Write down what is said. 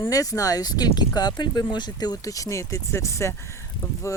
Не знаю, скільки капель, ви можете уточнити це все в